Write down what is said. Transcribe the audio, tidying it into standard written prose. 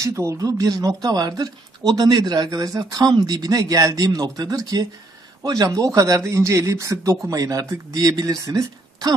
Eşit olduğu bir nokta vardır. O da nedir arkadaşlar? Tam dibine geldiğim noktadır ki hocam da o kadar da ince eleyip sık dokumayın artık diyebilirsiniz. Tam